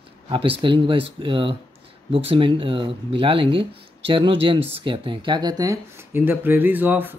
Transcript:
आप spelling by book से मिला लेंगे, चेर्नोजेम्स कहते हैं। क्या कहते हैं? In the prairies of